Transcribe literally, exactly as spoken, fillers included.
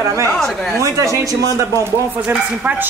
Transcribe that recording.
Muita gente manda bombom fazendo simpatia.